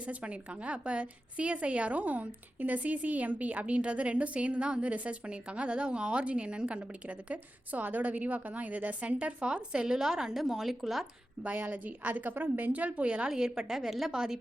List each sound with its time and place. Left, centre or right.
0.0 s a woman's voice: right; by 11.0 s centre
11.4 s a woman's voice: right; by 14.3 s centre